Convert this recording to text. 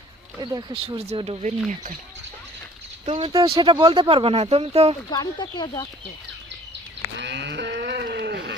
এই দেখো সূর্য ডুবে নিয়ে এখন। তুমি তো সেটা বলতে পারবে না, তুমি তো গাড়িটা কে যাচ্ছে?